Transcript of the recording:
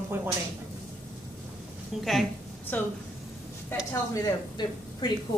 1.18. Okay, so that tells me that they're pretty cool.